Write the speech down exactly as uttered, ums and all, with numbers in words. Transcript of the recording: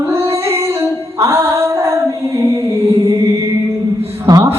লিল আলামিন।